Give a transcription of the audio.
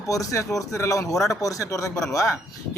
ಪೌರುಷ ತೋರಿಸ್ತಿರಲ್ಲ, ಒಂದು ಹೋರಾಟ ಪೌರುಷ ತೋರ್ಸಕ್ಕೆ ಬರಲ್ವಾ?